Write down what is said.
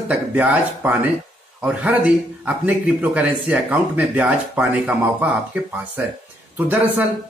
तक ब्याज पाने और हर दिन अपने crypto currency account में ब्याज पाने का मौका आपके पास है। तो दरअसल